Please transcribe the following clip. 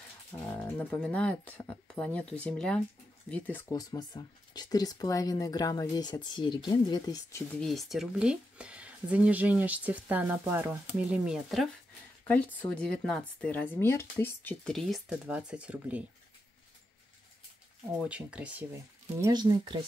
Напоминают планету Земля, вид из космоса. 4,5 грамма весят серьги, 2200 рублей. Занижение штифта на пару миллиметров. Кольцо 19 размер, 1320 рублей. Очень красивый, нежный, красивый.